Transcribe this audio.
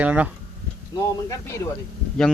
แล้วเนาะ งอเหมือนกันพี่ดูดิ ยัง